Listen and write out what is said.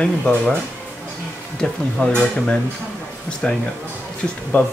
In Ballarat, definitely highly recommend staying at just above